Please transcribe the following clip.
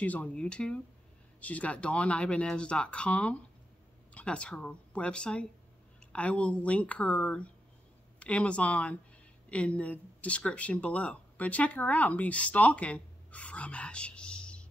She's on YouTube. She's got dawnibanez.com. That's her website. I will link her Amazon in the description below. But check her out and be stalking From Ashes.